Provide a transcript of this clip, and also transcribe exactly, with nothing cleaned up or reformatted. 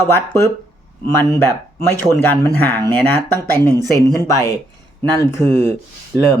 วัดปุ๊บมันแบบไม่ชนกันมันห่างเนี่ยนะ ตั้งแต่หนึ่งเซนขึ้นไป นั่นคือเริ่ม